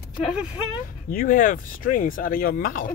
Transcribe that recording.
You have strings out of your mouth.